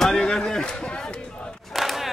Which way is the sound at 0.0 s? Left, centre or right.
Centre.